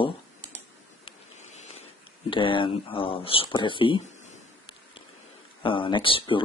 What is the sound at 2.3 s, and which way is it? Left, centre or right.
Speech, left.